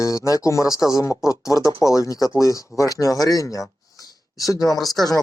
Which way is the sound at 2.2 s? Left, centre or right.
Left.